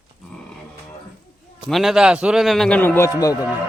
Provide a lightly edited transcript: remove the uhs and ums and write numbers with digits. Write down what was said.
મને તો આ સુરેન્દ્રનગરનું બોચ બહુ ગમે.